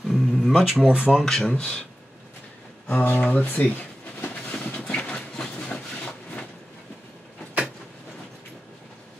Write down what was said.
Much more functions. Let's see.